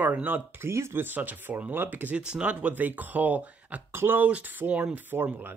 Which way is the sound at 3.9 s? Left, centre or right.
Right.